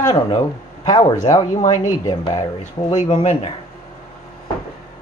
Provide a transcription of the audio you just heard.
I don't know. Power's out. You might need them batteries. We'll leave them in there.